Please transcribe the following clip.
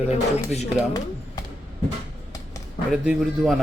24 গ্রাম। এটা 2 ভরি 2 আনা।